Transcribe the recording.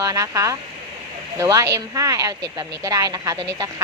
นะคะ หรือว่า M5 L7 แบบนี้ก็ได้นะคะ ตัวนี้จะ